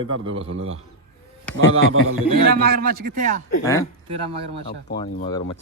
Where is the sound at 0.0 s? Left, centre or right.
Centre.